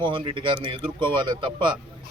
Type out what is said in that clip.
జగన్మోహన్ రెడ్డి గారిని ఎదుర్కోవాలి తప్ప.